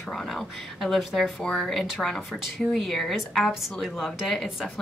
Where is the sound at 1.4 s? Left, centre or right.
Centre.